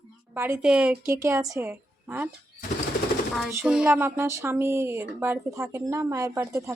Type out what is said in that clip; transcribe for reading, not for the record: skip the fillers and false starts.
বাড়িতে কে কে আছে আর? বাড়িতে শুনলাম আপনার স্বামী বাড়িতে থাকেন না, মায়ের বাড়িতে থাকেন।